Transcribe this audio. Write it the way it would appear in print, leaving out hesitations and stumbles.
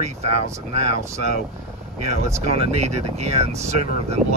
3,000 now, so you know it's going to need it again sooner than